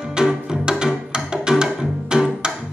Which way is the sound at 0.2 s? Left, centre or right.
Centre.